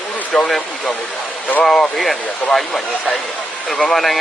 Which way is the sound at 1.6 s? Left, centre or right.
Centre.